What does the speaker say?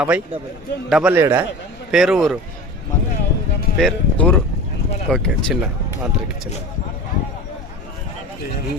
50 77. పేరు ఊరు? పేరు ఊరు? ఓకే, చిన్న మాంత్రిక చిన్న.